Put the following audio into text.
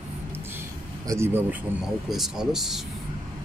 ادي باب الفرن اهو كويس خالص.